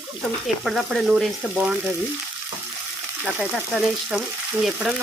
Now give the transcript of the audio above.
కొంచెం ఎప్పటికప్పుడే నూరేస్తే బాగుంటుంది. నాకైతే అట్లనే ఇష్టం. ఇంక ఎప్పుడన్నా.